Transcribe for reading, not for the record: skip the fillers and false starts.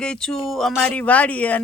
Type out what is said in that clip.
ગઈ છું અમારી વાડીએ.